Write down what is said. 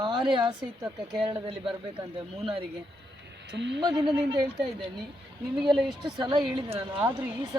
ಭಾರಿ ಆಸೆ ಇತ್ತು ಅಕ್ಕ ಕೇರಳದಲ್ಲಿ ಬರಬೇಕಂತ ಮೂನಾರಿಗೆ. ತುಂಬ ದಿನದಿಂದ ಹೇಳ್ತಾ ಇದ್ದೆ. ನಿಮಗೆಲ್ಲ ಎಷ್ಟು ಸಲ ಹೇಳಿದೆ ನಾನು, ಆದರೂ ಈ ಸಲ.